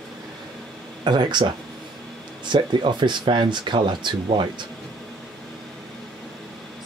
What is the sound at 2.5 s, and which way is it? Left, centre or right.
Speech, right.